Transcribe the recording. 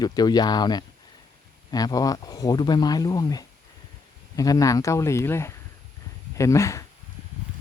หยุดยาวๆเนี่ย นะเพราะว่าโหดูใบไม้ร่วงดิ อย่างกับหนังเกาหลีเลย เห็นไหม